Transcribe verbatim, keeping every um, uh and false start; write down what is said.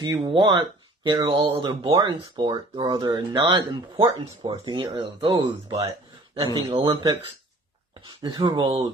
you want, get rid of all other boring sports or other non-important sports, you get rid of those, but I think Olympics, the Super Bowl.